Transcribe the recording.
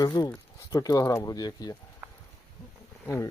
Везу 100 кг вроде як є. Ну,